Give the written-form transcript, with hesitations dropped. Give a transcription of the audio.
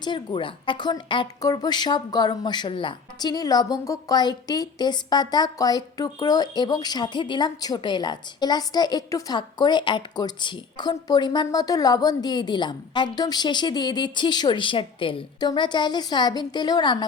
গুঁড়া। এখন অ্যাড করব সব গরম মশলা, চিনি, লবঙ্গ কয়েকটি, তেজপাতা কয়েক টুকরো এবং সাথে দিলাম ছোট এলাচ। এলাচটা একটু ফাঁক করে অ্যাড করছি। এখন পরিমাণ মতো লবণ দিয়ে দিলাম। একদম শেষে দিয়ে দিচ্ছি সরিষার তেল। তোমরা চাইলে সয়াবিন তেলেও রান্না।